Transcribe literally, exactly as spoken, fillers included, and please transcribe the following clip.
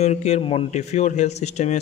ইয়র্কের মন্টেফিওর হেলথ সিস্টেমে।